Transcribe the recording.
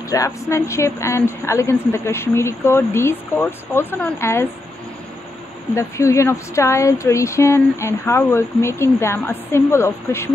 Craftsmanship and elegance in the Kashmiri coat. These coats, also known as the fusion of style, tradition and hard work, making them a symbol of Kashmir.